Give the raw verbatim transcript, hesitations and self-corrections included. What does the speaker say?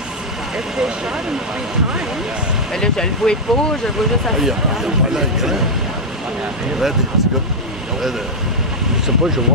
If they shot him three times. Ben là, je le vois pas, je le vois juste à Il a, il a pas l'air grand. Il a l'air des petits gars. Il a l'air de- Je sais pas, je vois.